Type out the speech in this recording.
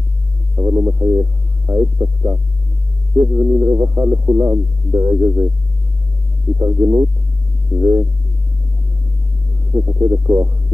אבל הוא מחייך. האש פסקה. יש איזה מין רווחה לכולם ברגע זה. התארגנות ומפקד הכוח.